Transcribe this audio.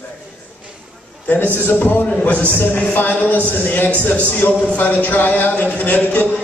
Dennis's opponent was a semi-finalist in the XFC Open Fighter Tryout in Connecticut.